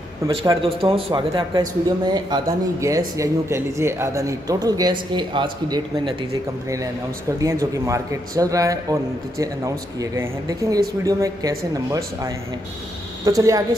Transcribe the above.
नमस्कार दोस्तों, स्वागत है आपका इस वीडियो में। अदानी गैस या यूँ कह लीजिए अदानी टोटल गैस के आज की डेट में नतीजे कंपनी ने अनाउंस कर दिए हैं, जो कि मार्केट चल रहा है और नतीजे अनाउंस किए गए हैं। देखेंगे इस वीडियो में कैसे नंबर्स आए हैं। तो चलिए आगे।